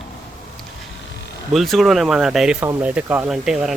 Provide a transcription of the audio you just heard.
Bulls కూడా ఉన్నాయి మన డైరీ ఫామ్లో అయితే. కావాలంటే ఎవరైనా.